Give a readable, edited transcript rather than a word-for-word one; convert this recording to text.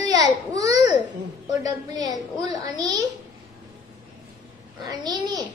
Ul, OWL उल. अनि नि।